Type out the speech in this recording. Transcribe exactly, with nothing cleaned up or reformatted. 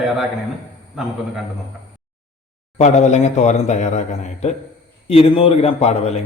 തയ്യാറാക്കണേന്ന് നമുക്കൊന്ന് കണ്ടു നോക്കാം. പടവലങ്ങ തോരൻ തയ്യാറാക്കാനായിട്ട് ഇരുന്നൂറ് ഗ്രാം പടവലങ്ങ.